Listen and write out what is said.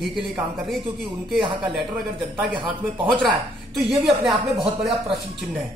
के लिए काम कर रही है, क्योंकि उनके यहाँ का लेटर अगर जनता के हाथ में पहुंच रहा है तो ये भी अपने आप में बहुत बड़ा प्रश्न चिन्ह है।